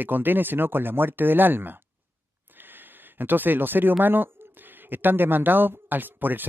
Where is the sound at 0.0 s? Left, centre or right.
Right.